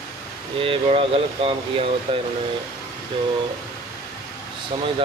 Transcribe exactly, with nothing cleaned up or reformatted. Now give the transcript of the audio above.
ये बड़ा गलत काम किया होता है इन्होंने, जो समझदार।